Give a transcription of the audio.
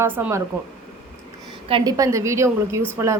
பிரகாசமாக இருக்கும். கண்டிப்பாக இந்த வீடியோ உங்களுக்கு யூஸ்ஃபுல்லாக.